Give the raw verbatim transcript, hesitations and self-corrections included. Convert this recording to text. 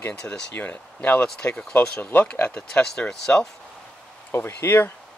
Into this unit. Now let's take a closer look at the tester itself. Over here,